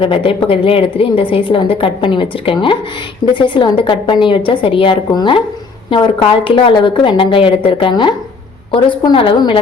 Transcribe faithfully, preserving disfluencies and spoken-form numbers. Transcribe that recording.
விதை பகுதியில் எடுத்துகிட்டு இந்த சைஸில் வந்து கட் பண்ணி வச்சுருக்கேங்க. இந்த சைஸில் வந்து கட் பண்ணி வச்சா சரியாக இருக்குங்க. நான் ஒரு கால் கிலோ அளவுக்கு வெண்டங்காய் எடுத்திருக்கேங்க. ஒரு ஸ்பூன் அளவு மிளகாய்.